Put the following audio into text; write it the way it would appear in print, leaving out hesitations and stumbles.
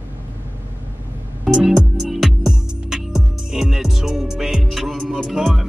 In a two-bedroom apartment.